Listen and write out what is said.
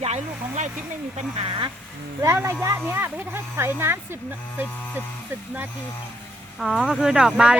ยายลูกของไร่ทิพย์ไม่มีปัญหา แล้วระยะเนี้ยพี่ให้ถอยน้ำ10 นาที อ๋อ ก็คือดอกบาน